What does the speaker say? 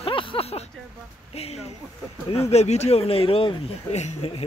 This is the beauty of Nairobi.